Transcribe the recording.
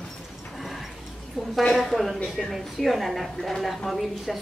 Un párrafo donde se mencionan las movilizaciones.